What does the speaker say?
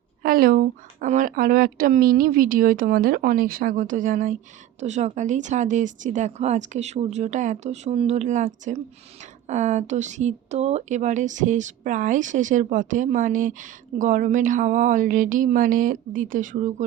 Hello, আমার আরও একটা মিনি ভিডিওয় তোমাদের অনেক স্বাগত জানাই। তো সকালেই ছাদে এসেছি, দেখো আজকে সূর্যটা এত সুন্দর লাগছে। তো শীত তো এবারে শেষ, প্রায় শেষের পথে, মানে গরমের হাওয়া অলরেডি মানে দিতে শুরু।